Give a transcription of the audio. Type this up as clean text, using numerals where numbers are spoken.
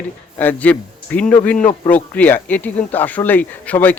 যে ভিন্ন ভিন্ন প্রক্রিয়া, এটি কিন্তু আসলেই সবাই।